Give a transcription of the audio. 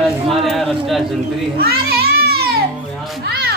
हमारे यहाँ रविदास जयंती है, तो यहाँ।